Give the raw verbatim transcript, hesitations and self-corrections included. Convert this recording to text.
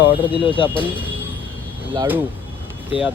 Order दिले होते आपण लाडू, ते.